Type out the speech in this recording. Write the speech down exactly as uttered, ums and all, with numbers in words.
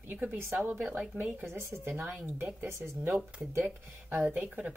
You could be celibate like me, because this is denying dick. This is nope to dick. Uh, they could have